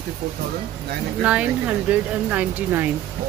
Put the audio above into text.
999.